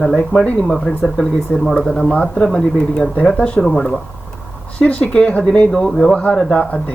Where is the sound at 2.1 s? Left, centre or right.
Left.